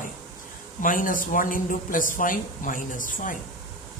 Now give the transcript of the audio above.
Minus 1 into plus 5 minus 5.